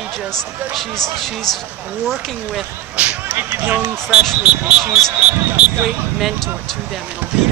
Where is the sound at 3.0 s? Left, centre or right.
Centre.